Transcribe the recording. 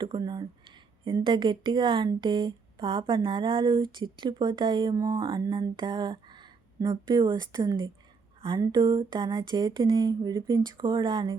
పట్టుకున్నాడు. ఎంత గట్టిగా అంటే పాప నరాలు చిట్లిపోతాయేమో అన్నంత నొప్పి వస్తుంది అంటూ తన చేతిని విడిపించుకోవడానికి.